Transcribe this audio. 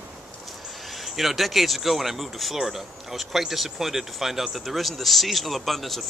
You know, decades ago when I moved to Florida, I was quite disappointed to find out that there isn't the seasonal abundance of